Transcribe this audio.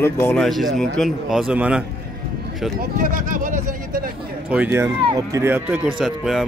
Bog'lanishingiz mumkin. Hozir mana o'sha to'yni ham olib kelyapti, ko'rsatib qo'yamiz.